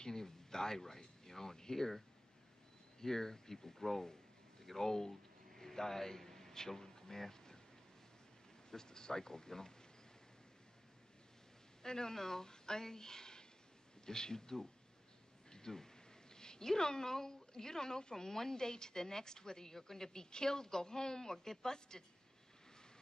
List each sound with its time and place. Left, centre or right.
0.0 s speech: centre
4.6 s a sound: centre
8.6 s speech: left
11.8 s speech: left